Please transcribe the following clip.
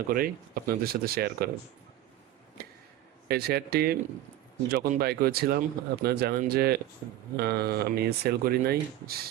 করেই আপনাদের সাথে শেয়ার করেন। এই শেয়ারটি যখন বাই করেছিলাম, আপনারা জানেন যে আমি সেল করি নাই।